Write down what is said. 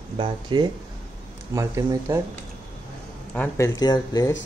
Battery, multimeter and Peltier plates.